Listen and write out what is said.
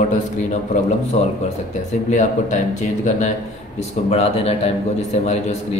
Auto screen off problem solve कर सकते हैं। सिंपली आपको टाइम चेंज करना है, इसको बढ़ा देना है टाइम को, जिससे हमारी जो स्क्रीन।